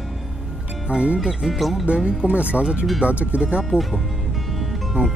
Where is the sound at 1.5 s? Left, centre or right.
Centre.